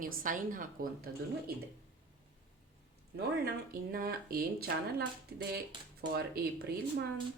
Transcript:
ನೀವು ಸೈನ್ ಹಾಕುವಂಥದ್ದು ಇದೆ. ನೋಡೋಣ ಇನ್ನು ಏನು ಚಾನಲ್ ಆಗ್ತಿದೆ for April month.